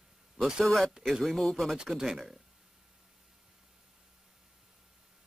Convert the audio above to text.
The syrette is removed from its container.